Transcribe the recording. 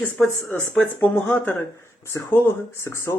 Спецпомагатори, психологи, сексологи.